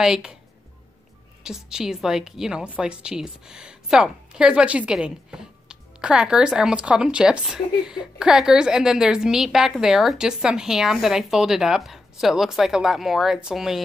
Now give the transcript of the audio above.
Like just cheese, like, you know, sliced cheese. So here's what she's getting. Crackers. I almost called them chips. Crackers, and then there's meat back there. Just some ham that I folded up, so it looks like a lot more. It's only